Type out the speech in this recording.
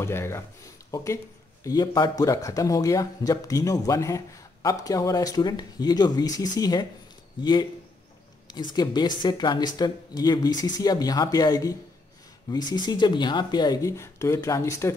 हो जाएगा। ओके, ये पार्ट पूरा ख़त्म हो गया जब तीनों 1 है। अब क्या हो रहा है स्टूडेंट, ये जो VCC है ये इसके बेस से ट्रांजिस्टर, ये VCC अब यहाँ पे आएगी, VCC जब यहाँ पे आएगी तो ये ट्रांजिस्टर।